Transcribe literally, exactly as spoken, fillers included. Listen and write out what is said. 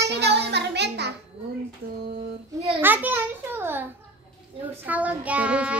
Ini dahulu baru beta. Guntur. Hati langsung. Halo guys.